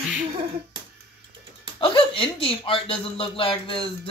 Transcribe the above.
How come in-game art doesn't look like this?